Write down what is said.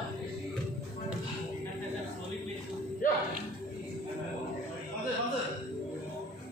Yeah.